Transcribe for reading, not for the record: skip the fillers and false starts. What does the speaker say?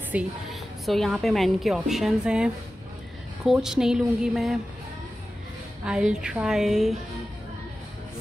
सी। सो यहाँ पे मैन के ऑप्शंस हैं। कोच नहीं लूँगी मैं, I will try.